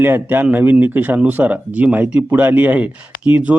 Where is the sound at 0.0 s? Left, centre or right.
Right.